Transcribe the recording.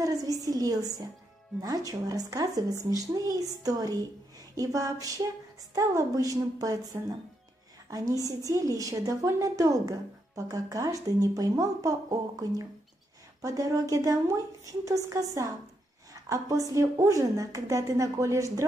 Развеселился, начал рассказывать смешные истории и вообще стал обычным Петсоном. Они сидели еще довольно долго, пока каждый не поймал по окуню. По дороге домой Финту сказал: «А после ужина, когда ты наколешь дров,